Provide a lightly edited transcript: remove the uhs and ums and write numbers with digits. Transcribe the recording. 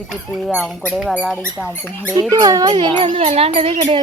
அவன் கூட விளையாடிக்கிட்டு அவன் பின்னாடியே. அது மாதிரி வெளியே வந்து விளாண்டதே கிடையாது.